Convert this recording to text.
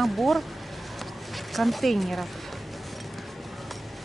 Набор контейнеров.